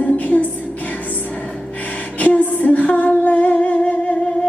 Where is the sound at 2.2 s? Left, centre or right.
Left.